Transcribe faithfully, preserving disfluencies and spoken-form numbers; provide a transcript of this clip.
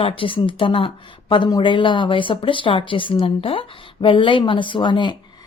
Start చేసింది. తన పదమూడేళ్ల వయసు అప్పుడే స్టార్ట్ చేసిందంట. వెల్లై మనసు అనే.